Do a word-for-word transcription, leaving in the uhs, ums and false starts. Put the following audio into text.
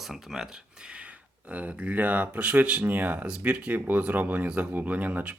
сантиметри. Для пришвидшення збірки були зроблені заглублення на.